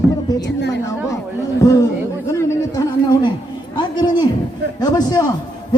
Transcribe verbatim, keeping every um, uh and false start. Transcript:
배추님만 나오고 그 이거는 은행에 또 하나 안 나오네. 아, 그러니 여보시오.